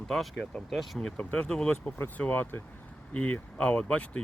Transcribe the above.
Вантажки, мені там теж довелось попрацювати. І, от бачите,